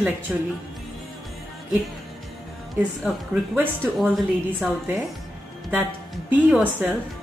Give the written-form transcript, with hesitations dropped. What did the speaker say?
Intellectually. It is a request to all the ladies out there that be yourself.